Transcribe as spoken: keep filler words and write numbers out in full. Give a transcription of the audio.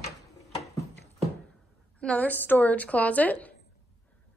Another storage closet.